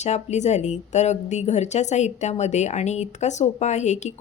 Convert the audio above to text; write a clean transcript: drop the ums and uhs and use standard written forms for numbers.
आपली झाली. तर अगदी घरच्या साहित्यामध्ये आणि इतका सोपा आहे की.